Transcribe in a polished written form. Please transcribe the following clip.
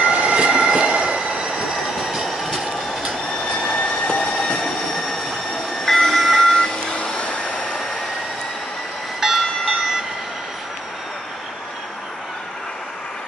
(no speech)